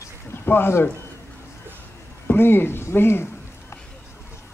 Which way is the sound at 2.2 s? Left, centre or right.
Left.